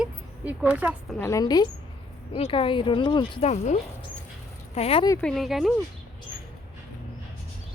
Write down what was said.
ఈ కోసేస్తున్నానండి. ఇంకా ఈ రెండు ఉంచుదాము, తయారైపోయినాయి కానీ.